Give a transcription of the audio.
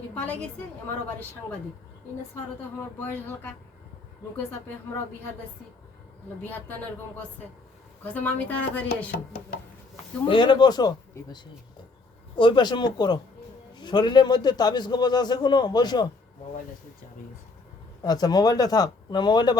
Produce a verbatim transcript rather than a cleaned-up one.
পালে গেছে আমারও বাড়ির সাংবাদিক ইনা সরো তো আমার বয়স হালকা, মুখে চাপে আমরাও বিহার যাচ্ছি, বিহার তো এরকম করছে, কছে মামি তাড়াতাড়ি এসো। এখানে বসো, ওই পাশে মুখ করো। শরীরের মধ্যে তাবিজ কবজ আছে কোনো? বসো। মোবাইল আছে, চাবি আছে। আচ্ছা, মোবাইলটা থাক না, মোবাইলটা।